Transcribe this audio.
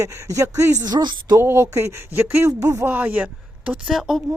Який жорстокий, який вбиває, то це обман.